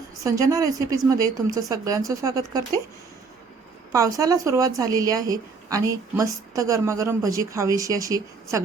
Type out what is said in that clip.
संजना रेसिपीजमध्ये तुमचं सगळ्यांचं स्वागत करते. पावसाला सुरुवात झालेली आहे आणि मस्त गरमागरम भजी खावीशी अशी.